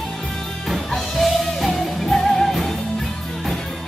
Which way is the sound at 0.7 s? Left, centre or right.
Centre.